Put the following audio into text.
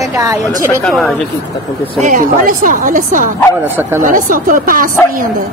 Gaia, olha a sacanagem aqui que tá acontecendo aqui embaixo. Olha só, olha só. Olha a sacanagem. Olha só o que eu passo ainda.